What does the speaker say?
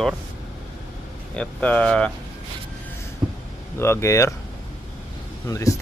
Это 2GR.